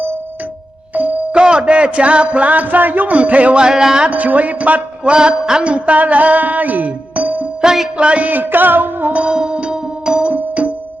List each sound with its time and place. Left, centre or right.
0.9 s music: right
3.7 s music: centre
4.1 s speech: right
5.1 s a sound: centre
7.6 s music: centre
7.9 s music: right
9.2 s music: centre
10.3 s music: right